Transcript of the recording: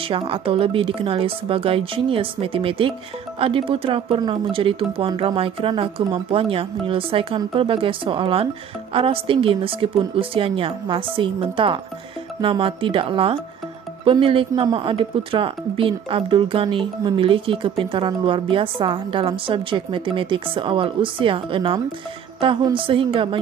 Atau lebih dikenali sebagai genius matematik, Adi Putra pernah menjadi tumpuan ramai kerana kemampuannya menyelesaikan pelbagai soalan aras tinggi meskipun usianya masih mentah. Nama tidaklah pemilik nama Adi Putra bin Abdul Ghani memiliki kepintaran luar biasa dalam subjek matematik seawal usia 6 tahun sehingga.